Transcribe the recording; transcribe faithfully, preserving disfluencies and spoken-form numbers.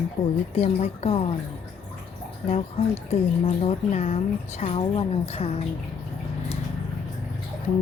ปุ๋ยเตรียมไว้ก่อน แล้วค่อยตื่นมารดน้ำเช้าวันอังคาร